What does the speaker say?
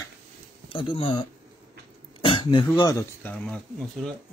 あとまあ、ネフガードっつったら、まあ、もうそれは。